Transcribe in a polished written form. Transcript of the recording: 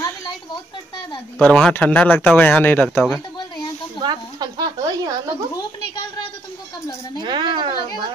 Light बहुत कटता है दादी। पर वहाँ ठंडा लगता होगा, यहाँ नहीं लगता होगा। तो बोल रहे हैं यहाँ कम लगता है। ठंडा है यहाँ। तो धूप निकल रहा है तो तुमको कम लग रहा है, नहीं निकलेगा तो लगेगा।